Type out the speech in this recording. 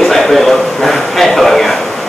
ใส่ไปรถนะให้พลังงาน